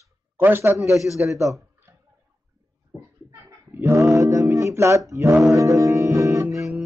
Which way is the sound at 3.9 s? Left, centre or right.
Right.